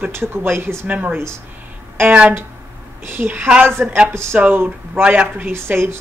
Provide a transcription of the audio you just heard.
Took away his memories. And he has an episode right after he saves